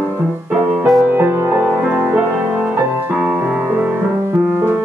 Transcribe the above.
(no speech)